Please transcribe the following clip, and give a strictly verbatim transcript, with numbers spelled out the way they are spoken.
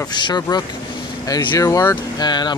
Of Sherbrooke and Girouard, and I'm